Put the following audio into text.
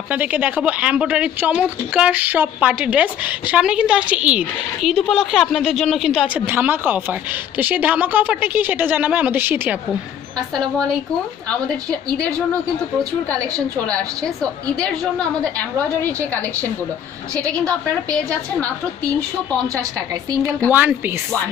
আপনাদেরকে দেখাবো এমব্রয়ডারির চমৎকার সব পার্টি ড্রেস। সামনে কিন্তু আসছে ঈদ, ঈদ উপলক্ষে আপনাদের জন্য কিন্তু আছে ধামাকা অফার। তো সেই ধামাকা অফারটা কি সেটা জানাবে আমাদের সিথি আপু। আসসালামু আলাইকুম। আমাদের ঈদের জন্য কিন্তু প্রচুর কালেকশন চলে আসছে। সো ঈদের জন্য আমাদের এমব্রয়ডারির যে কালেকশনগুলো সেটা কিন্তু আপনারা পেয়ে যাচ্ছেন মাত্র 350 টাকায়, single one piece.